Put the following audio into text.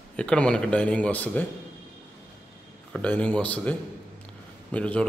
ఇక్కడ మనకి డైనింగ్ వస్తుంది. ఇక్కడ డైనింగ్ వస్తుంది. మీరు చూడ.